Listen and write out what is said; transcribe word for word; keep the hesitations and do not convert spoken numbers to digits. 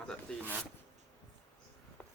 ภาษาจีนนะ